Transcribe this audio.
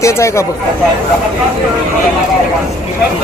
तेच आहे का बघ.